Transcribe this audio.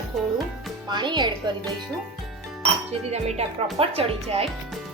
થોડું પાણી એડ કરી દઈશું, જેથી ટમેટા પ્રોપર ચડી જાય.